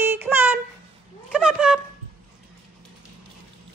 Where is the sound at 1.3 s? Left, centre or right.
Centre.